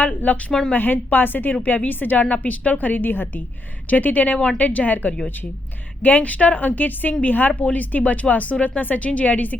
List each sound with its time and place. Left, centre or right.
0.0 s a woman's voice: left
0.7 s a woman's voice: left
3.8 s a woman's voice: left